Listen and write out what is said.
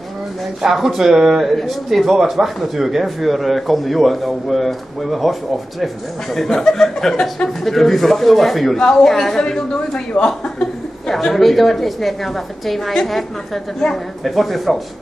Ja, goed, het is wel wat wachten natuurlijk, hè, voor komende jaar. Nou moeten we horst overtreffen. Hè. Wie verwacht wel wat van jullie? Maar ook ingewikkeld doen van jou. Ja, maar weet je, het is net nou wat voor thema je hebt, maar verder. Ja. Het wordt weer Frans.